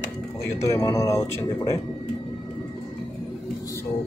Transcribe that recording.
ఒక యుద్ధ విమానం వచ్చింది ఇప్పుడే. సో.